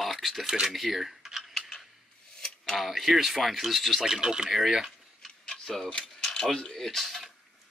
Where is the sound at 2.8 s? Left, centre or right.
Centre.